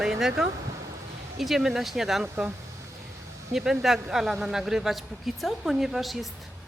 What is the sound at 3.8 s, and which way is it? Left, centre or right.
A woman's voice, centre.